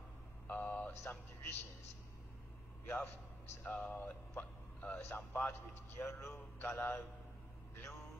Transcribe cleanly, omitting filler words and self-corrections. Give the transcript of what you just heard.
some divisions. We have some part with yellow color, blue.